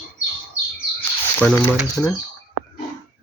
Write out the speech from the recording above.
কয় নম্বর এখানে?